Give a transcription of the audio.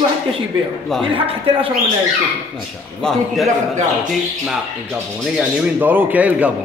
واحد كاش يبيعو يلحق حتى ل 10 ملايين. ما شاء الله. دائما خوتي مع الكابوني، يعني وين دارو كاين الكابوني.